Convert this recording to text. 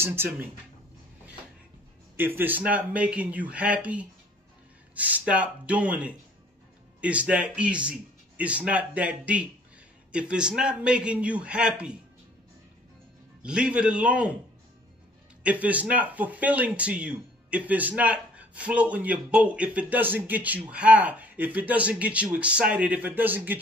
Listen to me. If it's not making you happy, stop doing it. It's that easy. It's not that deep. If it's not making you happy, leave it alone. If it's not fulfilling to you, if it's not floating your boat, if it doesn't get you high, if it doesn't get you excited, if it doesn't get